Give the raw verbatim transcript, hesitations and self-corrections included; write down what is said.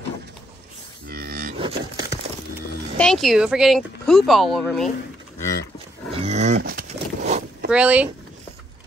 Thank you for getting poop all over me. Really?